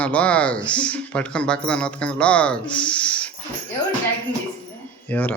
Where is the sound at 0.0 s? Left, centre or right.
Centre.